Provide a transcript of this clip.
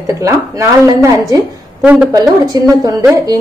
எடுத்துக்கலாம். 4ல இருந்து 5 பூண்டு பல்லு, ஒரு சின்ன துண்டு.